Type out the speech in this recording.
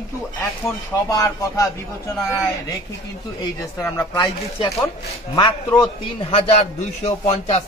কিন্তু এখন সবার কথা বিবেচনায় রেখে কিন্তু এই ড্রেসটার আমরা প্রাইস দিচ্ছি এখন মাত্র 3250।